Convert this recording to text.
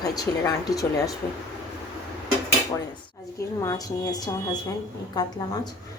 ছেলের আন্টি চলে আসবে পরে। আজকের মাছ নিয়ে এসছে আমার হাজব্যান্ড, এই কাতলা মাছ।